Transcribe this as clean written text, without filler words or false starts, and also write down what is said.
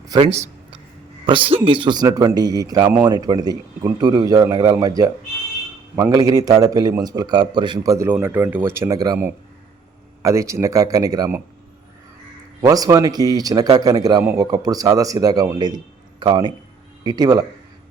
Friends, ప్రస్తుతం మీరు చూస్తున్నటువంటి ఈ గ్రామం అనేటువంటిది గుంటూరు విజయవాడ నగరాల మధ్య మంగళగిరి తాడేపల్లి మున్సిపల్ కార్పొరేషన్ పరిధిలో ఉన్నటువంటి ఓ చిన్న గ్రామం. అదే చిన్నకాకాని గ్రామం. వాస్తవానికి ఈ చిన్నకాకాని గ్రామం ఒకప్పుడు సాదాసీదాగా ఉండేది. కానీ ఇటీవల